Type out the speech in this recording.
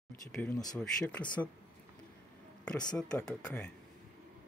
Теперь у нас вообще красота, красота какая.